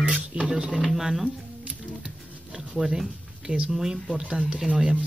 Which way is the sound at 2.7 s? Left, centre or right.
Centre.